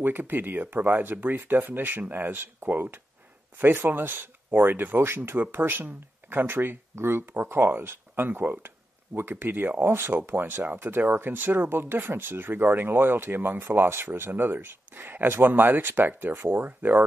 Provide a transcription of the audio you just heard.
Wikipedia provides a brief definition as, quote, faithfulness or a devotion to a person, country, group, or cause, unquote. Wikipedia also points out that there are considerable differences regarding loyalty among philosophers and others. As one might expect, therefore, there are